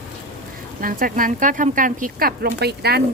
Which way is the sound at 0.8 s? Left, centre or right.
Right.